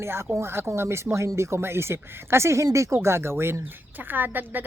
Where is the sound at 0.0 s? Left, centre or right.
Right.